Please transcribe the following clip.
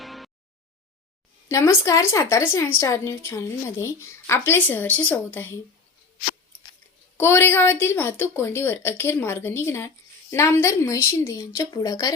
नमस्कार, Satara 7 star news चॅनलमध्ये आपले सहर्ष स्वागत आहे. कोरेगावातील वाहतूक कोंडीवर अखेर मार्ग निघणार, नामदार महेश शिंदे यांच्या पुढाकाराने.